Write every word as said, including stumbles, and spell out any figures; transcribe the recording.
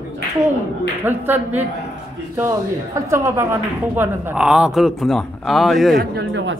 총 결산 및 저기 활성화 방안을 보고하는 날. 아, 그렇구나. 아, 예. 한 열 명 왔어요.